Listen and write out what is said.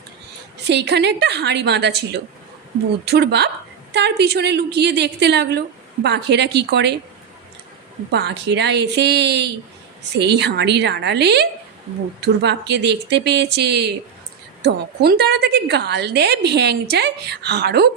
সেইখানে একটা হাঁড়ি বাঁধা ছিল। বুদ্ধুর বাপ তার পিছনে লুকিয়ে দেখতে লাগলো বাঘেরা কি করে। বাঘেরা এসেই সেই হাঁড়ির আড়ালে বুদ্ধুর বাপকে দেখতে পেয়েছে। তখন তারা তাকে গাল দেয়, ভ্যাংচায়, আরও।